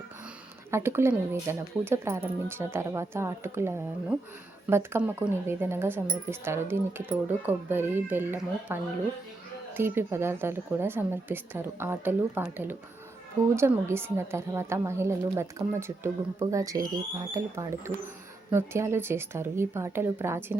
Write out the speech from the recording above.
అటుకుల నివేదన. పూజ ప్రారంభించిన తర్వాత అటుకులను బతుకమ్మకు నివేదనగా సమర్పిస్తారు. దీనికి తోడు కొబ్బరి, బెల్లము, పండ్లు, తీపి పదార్థాలు కూడా సమర్పిస్తారు. ఆటలు పాటలు. పూజ ముగిసిన తర్వాత మహిళలు బతుకమ్మ చుట్టూ గుంపుగా చేరి పాటలు పాడుతూ నృత్యాలు చేస్తారు. ఈ పాటలు ప్రాచీన.